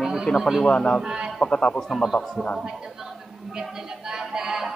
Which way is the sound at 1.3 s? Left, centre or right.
Centre.